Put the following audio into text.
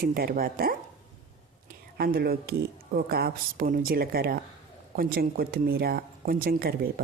తర్వాత అందులోకి ఒక హాఫ్ స్పూను జీలకర్ర, కొంచెం కొత్తిమీర, కొంచెం కరివేపాకు.